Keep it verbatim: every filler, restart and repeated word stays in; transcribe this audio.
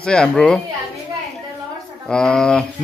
चाहिँ हाम्रो।